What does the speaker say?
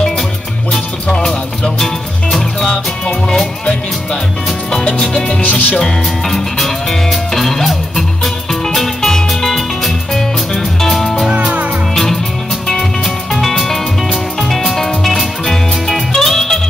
Waits for Carlisle Sloan. Climb upon old Becky's back to the picture show.